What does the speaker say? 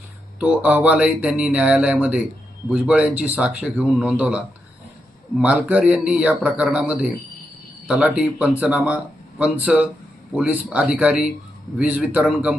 तो अहवालही त्यांनी न्यायालयामध्ये भुजबळ यांची साक्ष घेऊन नोंदवला. मालकर यांनी या प्रकरणामध्ये तलाठी, पंचनामा, पंच, पोलीस अधिकारी, वीज वितरण कंपनी.